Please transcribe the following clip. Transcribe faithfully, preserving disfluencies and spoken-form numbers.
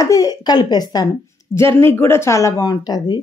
అది కలిపేస్తాను. జర్నీకి కూడా చాలా బాగుంటుంది.